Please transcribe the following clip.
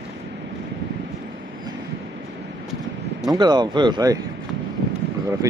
Non quedaban feos aí os grafitis.